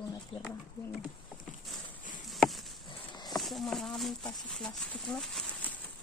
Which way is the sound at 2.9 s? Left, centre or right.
Centre.